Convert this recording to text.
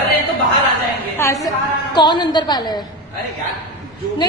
तो बाहर आ जाएंगे। ऐसे कौन अंदर पहले है? अरे यार जो। नहीं।